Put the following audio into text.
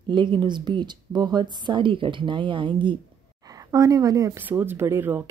लेकिन उस बीच बहुत सारी कठिनाइयाँ आएंगी। आने वाले एपिसोड्स बड़े रॉकी।